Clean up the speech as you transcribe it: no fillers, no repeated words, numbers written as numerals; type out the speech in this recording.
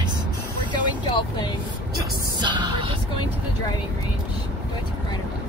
We're going golfing. Yes! We're just going to the driving range. Do I turn right or left?